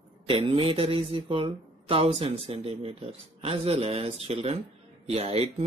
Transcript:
10 meter is equal 1000 centimeters, as well as children 8